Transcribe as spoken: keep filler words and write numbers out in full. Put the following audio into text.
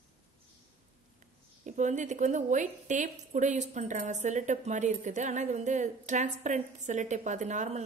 இப்போ வந்து இதுக்கு வந்து ஒயிட் டேப் கூட யூஸ் பண்ணுறாங்க, செல்லோ டேப் மாதிரி இருக்குது. ஆனால் இது வந்து transparent Cello tape, அது நார்மல்.